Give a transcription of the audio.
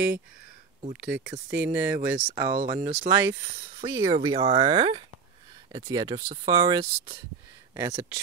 Ute Christine with Owl Wonders Life. Here we are at the edge of the forest. There's a